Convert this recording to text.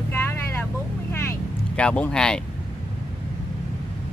Cao đây là 42. Cao 42.